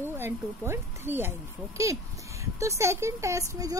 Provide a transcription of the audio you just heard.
And 2.3 आएंगे। Okay, तो second test में जो